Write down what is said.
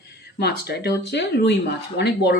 মাছটা। এটা হচ্ছে রুই মাছ, অনেক বড়।